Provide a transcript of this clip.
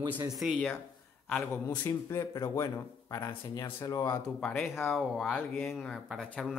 Muy sencilla, algo muy simple, pero bueno, para enseñárselo a tu pareja o a alguien, para echar una